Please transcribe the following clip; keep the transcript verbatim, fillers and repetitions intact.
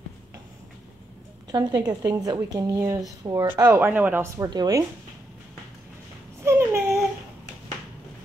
I'm trying to think of things that we can use for, oh, I know what else we're doing. Cinnamon.